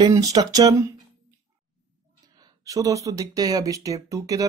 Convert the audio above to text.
Structure. सो दोस्तों देखते हैं अब स्टेप 2 की तरफ।